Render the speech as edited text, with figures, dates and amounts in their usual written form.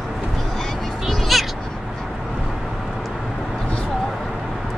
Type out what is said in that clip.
You ever swallow? Did you swallow it?